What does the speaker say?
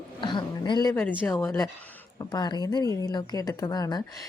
അങ്ങനെയല്ലേ പരിചയമാവും അല്ലേ? അപ്പോൾ അറിയുന്ന രീതിയിലൊക്കെ എടുത്തതാണ്.